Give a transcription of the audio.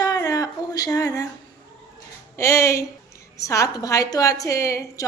সারা ও সারা, এই সাত ভাই তো আছে।